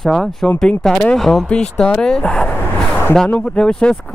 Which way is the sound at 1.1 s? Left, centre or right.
Centre.